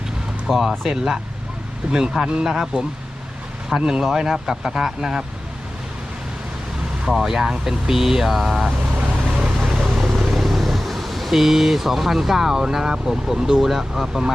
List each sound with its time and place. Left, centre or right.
0.4 s speech: centre
3.8 s speech: right
4.0 s speech: centre
7.1 s speech: centre
9.8 s speech: centre